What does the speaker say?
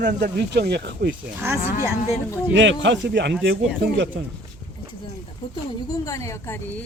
데는 일정하게 크고 있어요. 과습이 안 되는 거죠. 예, 과습이 안 되고 공기 같은. 죄송합니다. 보통은 유공간의 역할이.